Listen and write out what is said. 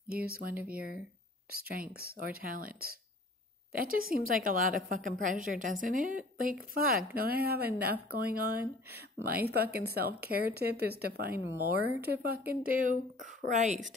Use one of your strengths or talents. That just seems like a lot of fucking pressure, doesn't it? Like, fuck, don't I have enough going on? My fucking self-care tip is to find more to fucking do. Christ.